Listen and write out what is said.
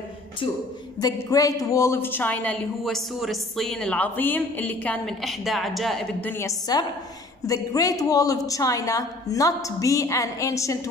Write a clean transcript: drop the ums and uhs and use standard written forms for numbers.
2. The Great Wall of China، اللي هو سور الصين العظيم اللي كان من إحدى عجائب الدنيا السبع. The Great Wall of China not be an ancient.